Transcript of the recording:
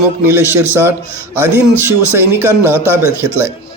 निलेश शिरसाट आदी शिवसैनिकांना ताब्यात घेतलाय.